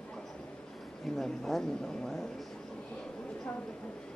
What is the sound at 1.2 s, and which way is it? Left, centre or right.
Speech, centre.